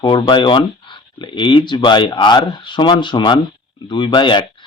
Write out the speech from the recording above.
4/1, H by আর সমান সমান 2/1।